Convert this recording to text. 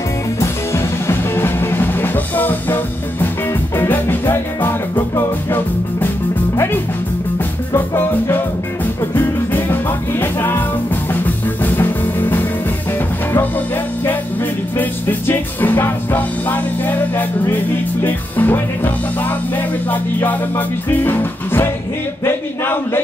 Coco Joe, let me tell you about a Coco Joe. Hey, Coco Joe, the cutest little monkey in town. Coco that cat really flips the chicks. Got a stop line of cheddar that really flicks. When they talk about marriage like the other monkeys do, you say, here, baby, now.